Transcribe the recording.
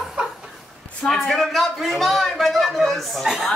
It's going to not be mine by the end of this.